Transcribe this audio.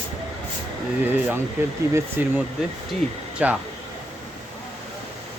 এই আঙ্কেল কি বেচছির মধ্যে? টি, চা।